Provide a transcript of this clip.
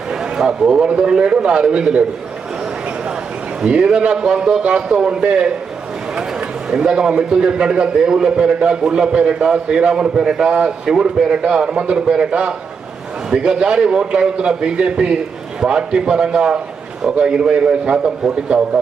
నా గోవర్ధన్ లేడు, నా అరవింద్ లేడు. ఏదైనా కొంత కాస్త ఉంటే ఇందాక మా మిత్రులు చెప్పినట్టుగా దేవుళ్ళ పేరిట, గుళ్ళ పేరిట, శ్రీరాముని పేరిట, శివుడి పేరిట, హనుమంతుడి పేరిట దిగజారి ఓట్లు అడుగుతున్న బీజేపీ పార్టీ పరంగా ఒక 20-20% పోటీకి అవకాశం.